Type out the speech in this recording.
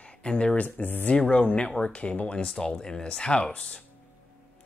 And there is zero network cable installed in this house.